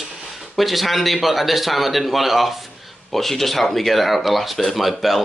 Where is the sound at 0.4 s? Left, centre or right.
Centre.